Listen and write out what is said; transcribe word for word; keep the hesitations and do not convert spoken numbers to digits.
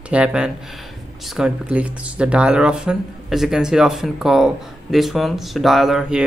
Tap and just going to click the dialer option. As you can see, the option called this one, so dialer here.